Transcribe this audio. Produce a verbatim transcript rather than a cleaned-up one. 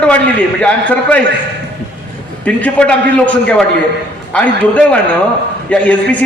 वाढलेली आहे. म्हणजे I am surprise, तीनशे पट आमची लोकसंख्या वाढली आहे आणि दुर्दैवानं या एसबीसी.